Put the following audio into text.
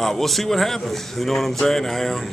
We'll see what happens. You know what I'm saying?